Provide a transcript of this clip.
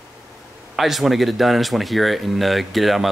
I just want to get it done. I just want to hear it and get it out of my